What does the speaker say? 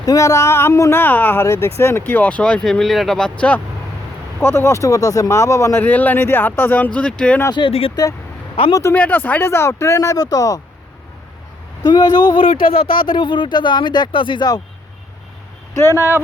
তুমি আর আম্মু না? আহারে, দেখছেন কি অসহায় ফ্যামিলির একটা বাচ্চা, কত কষ্ট করতেছে। মা বাবা না রেল লাইনে দিয়ে হাঁটতেছে। এখন যদি ট্রেন আসে এদিকে, আম্মু তুমি একটা সাইডে যাও, ট্রেন আইবো তো। তুমি ওই যে উপরে উঠে যাও, তাড়াতাড়ি উপরে উঠে যাও, আমি দেখতাছি, যাও, ট্রেন আয়া।